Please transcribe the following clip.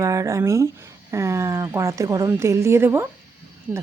এবার আমি কড়াতে গরম তেল দিয়ে দেবো।